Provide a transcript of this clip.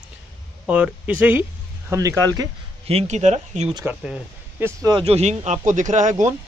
और इसे ही हम निकाल के हींग की तरह यूज करते हैं। इस जो हींग आपको दिख रहा है गोंद,